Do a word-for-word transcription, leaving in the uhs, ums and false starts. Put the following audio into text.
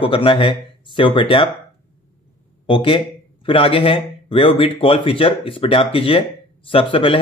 आपको करना है सेव पे टैप, ओके। फिर आगे है wave beat call feature, इस पे टैप कीजिए। सबसे पहले।